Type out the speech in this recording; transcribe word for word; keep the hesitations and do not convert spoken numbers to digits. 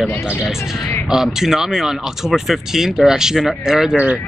About that, guys. Um, Toonami on October fifteenth, they're actually gonna air their